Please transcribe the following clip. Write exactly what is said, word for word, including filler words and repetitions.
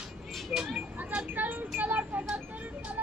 সাতাত্তর।